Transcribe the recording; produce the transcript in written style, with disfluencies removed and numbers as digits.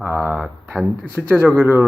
실제적으로.